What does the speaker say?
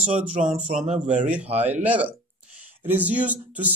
Drawn from a very high level. It is used to